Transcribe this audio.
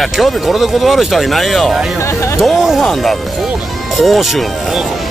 興味これで断る人はいないよ。ドンファンだぜ。広州の。